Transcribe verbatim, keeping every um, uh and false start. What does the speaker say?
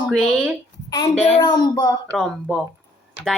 Square, And then rhombo. Rombo.